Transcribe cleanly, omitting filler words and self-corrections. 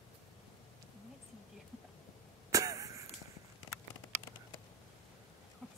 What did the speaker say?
You might see deer.